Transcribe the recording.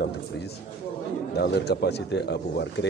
Entreprises dans leur capacité à pouvoir créer.